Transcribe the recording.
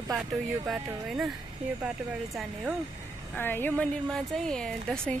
बाटो यो बाटो होइन, यो बाटोबाट जाने हो। यो मन्दिरमा चाहिँ दसैँ।